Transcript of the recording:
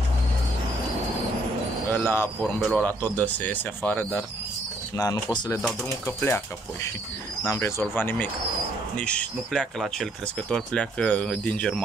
Ăla, porumbelul ăla tot dă să iese afară, dar na, nu pot să le dau drumul că pleacă apoi și n-am rezolvat nimic. Nici nu pleacă la cel crescător, pleacă din Germania.